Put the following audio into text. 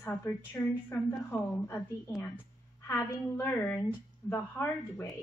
Grasshopper turned from the home of the ant, having learned the hard way.